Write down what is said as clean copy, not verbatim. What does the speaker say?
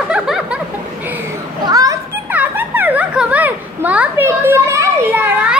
आज की ताजा ताजा खबर, माँ बेटी में लड़ाई।